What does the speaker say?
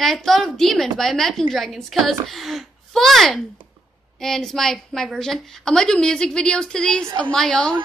And I thought of Demons by Imagine Dragons, because fun! And it's my version. I might do music videos to these of my own.